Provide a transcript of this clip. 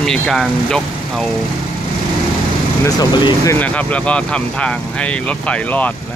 มีการยกเอา อนุสาวรีย์ขึ้นนะครับ แล้วก็ทำทางให้รถไฟลอด